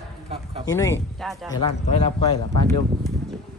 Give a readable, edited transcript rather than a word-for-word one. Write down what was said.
ครับ ครับ นี่นุ้ย จ้า จ้า ไปร้านต้อยลาบก้อยล่ะป้า เดี๋ยว